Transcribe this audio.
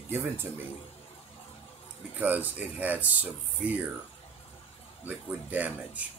Given to me because it had severe liquid damage.